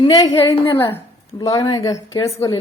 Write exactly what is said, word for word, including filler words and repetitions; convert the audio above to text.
ಇನ್ನೇ ಹೇಳಿದ್ನಲ್ಲ ಬ್ಲಾಗ್ನಾಗ, ಕೇಳಿಸ್ಕೊಲಿಲ್ಲ.